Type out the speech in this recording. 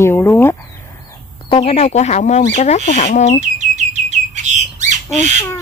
Nhiều luôn á. Con có đau cổ họng không? Có rát cổ họng không?